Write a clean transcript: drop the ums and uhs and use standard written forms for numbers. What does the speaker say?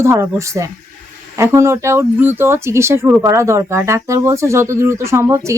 ধরা পড়ছে। এখন ওটাও দ্রুত চিকিৎসা শুরু করা দরকার। ডাক্তার বলছে যত দ্রুত সম্ভব।